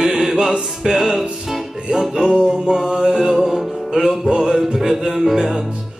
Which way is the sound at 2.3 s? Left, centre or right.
Right.